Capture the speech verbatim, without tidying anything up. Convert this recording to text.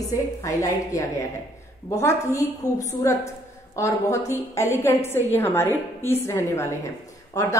इसे हाईलाइट किया गया है। बहुत ही खूबसूरत और बहुत ही एलिगेंट से ये हमारे पीस रहने वाले हैं। और।